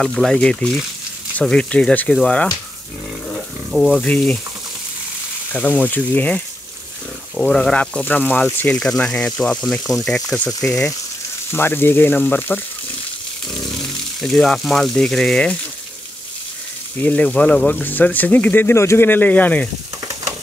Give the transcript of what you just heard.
बुलाई गई थी सभी ट्रेडर्स के द्वारा, वो अभी ख़त्म हो चुकी है। और अगर आपको अपना माल सेल करना है तो आप हमें कांटेक्ट कर सकते हैं हमारे दिए गए नंबर पर। जो आप माल देख रहे हैं ये लगभग सचिन कितने दिन हो चुके हैं ले आने?